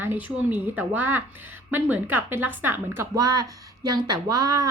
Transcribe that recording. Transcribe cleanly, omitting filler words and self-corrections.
ในช่วงนี้แต่ว่ามันเหมือนกับเป็นลักษณะเหมือนกับว่ายังแต่ว่า